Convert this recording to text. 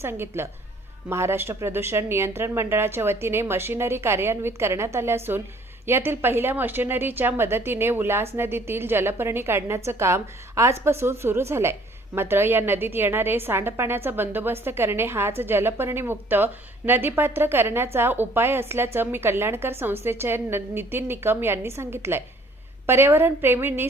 सांगितलं. महाराष्ट्र प्रदूषण नियंत्रण मंडळाच्या वतीने मशिनरी कार्यान्वित करण्यात आल्या असून यातील पहिल्या मशिनरीच्या मदतीने उल्हास नदीतील जलपर्णी काढण्याचं काम आजपासून सुरू झालंय. मात्र या नदीत येणारे सांडपाण्याचा बंदोबस्त करणे हाच जलपर्णीमुक्त नदीपात्र करण्याचा उपाय असल्याचं मी कल्याणकर संस्थेचे नितीन निकम यांनी सांगितलंय. पर्यावरण प्रेमींनी.